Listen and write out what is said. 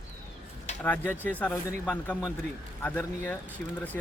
राज्याचे सार्वजनिक बांधकाम मंत्री आदरणीय शिवेंद्रसिंह.